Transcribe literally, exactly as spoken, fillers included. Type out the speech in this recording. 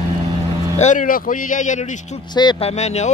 Örülök, hogy így egyedül is tud szépen menni.